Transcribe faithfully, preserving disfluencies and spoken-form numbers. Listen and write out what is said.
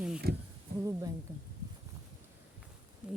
Голубенька.